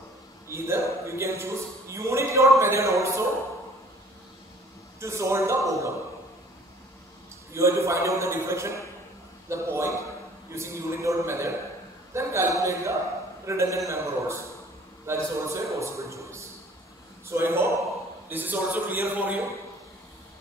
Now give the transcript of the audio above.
Either you can choose unit load method also to solve the problem. You have to find out the deflection, the point using unit load method, then calculate the redundant member also. That is also a possible choice. So I hope this is also clear for you.